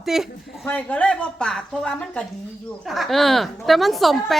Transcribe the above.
ติ ข่อยก็เลยบ่ปากเพราะว่ามันก็ดีอยู่ เออ แต่มันสมแป